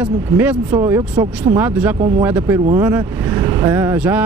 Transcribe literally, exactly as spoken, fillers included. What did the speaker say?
Mesmo sou eu que sou acostumado já com a moeda peruana, é, já.